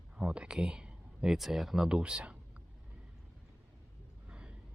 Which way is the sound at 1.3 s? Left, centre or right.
Centre.